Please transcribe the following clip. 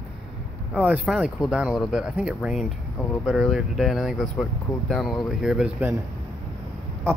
Oh, it's finally cooled down a little bit. I think it rained a little bit earlier today, and I think that's what cooled down a little bit here, but it's been up.